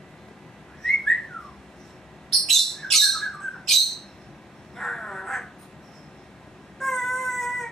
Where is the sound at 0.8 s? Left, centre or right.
Centre.